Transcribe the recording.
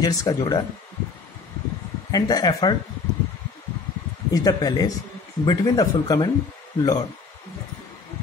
का जोड़ा। And the effort is the palace between the fulcrum and load.